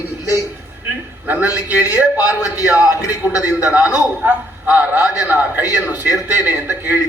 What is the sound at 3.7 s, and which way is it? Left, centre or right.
A man's voice, right.